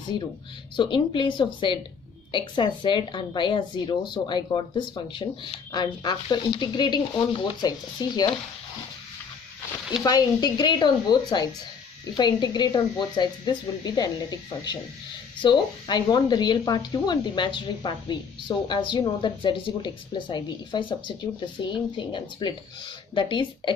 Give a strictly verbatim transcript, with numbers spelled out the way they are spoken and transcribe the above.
zero. So in place of z, x as z and y as zero, so I got this function. And after integrating on both sides, see here, if I integrate on both sides, if I integrate on both sides, this will be the analytic function. So I want the real part u and the imaginary part v. So as you know that z is equal to x plus iv. If I substitute the same thing and split, that is